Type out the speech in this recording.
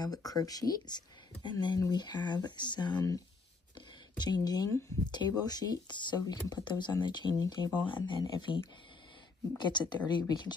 Have crib sheets, and then we have some changing table sheets, so we can put those on the changing table, and then if he gets it dirty, we can